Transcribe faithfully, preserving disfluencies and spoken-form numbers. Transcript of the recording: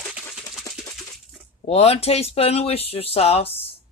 One teaspoon of Worcestershire sauce.